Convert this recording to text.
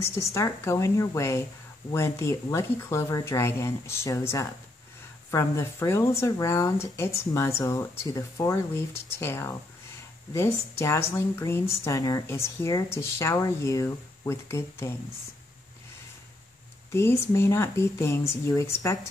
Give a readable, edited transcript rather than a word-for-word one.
To start going your way when the Lucky Clover dragon shows up. From the frills around its muzzle to the four-leafed tail, this dazzling green stunner is here to shower you with good things. These may not be things you expect.